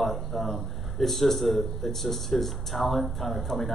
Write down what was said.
It's just his talent kind of coming